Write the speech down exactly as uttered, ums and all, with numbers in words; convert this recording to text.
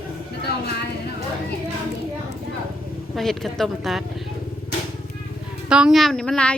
ไม่ต้องลายเลยเนาะ มาเห็ดข้าวต้มตัด ตองยามนี่มันหลาย.